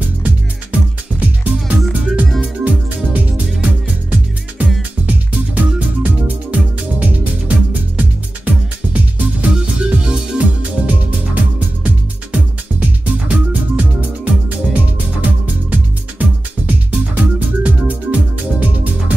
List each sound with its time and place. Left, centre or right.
0.0 s music: right